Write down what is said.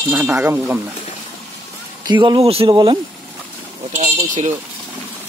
না না, আগাম গুগাম না। কি গল্প করছিল বলেন? ওটা বলছিল।